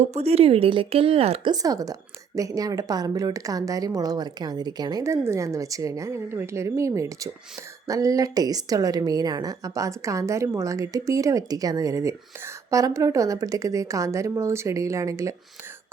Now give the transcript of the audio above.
പുതിയൊരു വീഡിയോയിലേക്ക് എല്ലാവർക്കും സ്വാഗതം. ഞാൻ ഇവിടെ പറമ്പിലോട്ട് കാന്താരി മുളക് പറിക്കാൻ വന്നിരിക്കുകയാണ്. ഇതെന്തിനാന്ന് വെച്ച് കഴിഞ്ഞാൽ ഞങ്ങളുടെ വീട്ടിലൊരു മീൻ മേടിച്ചു. നല്ല ടേസ്റ്റുള്ളൊരു മീനാണ്. അപ്പോൾ അത് കാന്താരി മുളകിട്ട് പീര വറ്റിക്കാമെന്ന് കരുതി. പറമ്പിലോട്ട് വന്നപ്പോഴത്തേക്ക് ഇത് കാന്താരി മുളക് ചെടിയിലാണെങ്കിൽ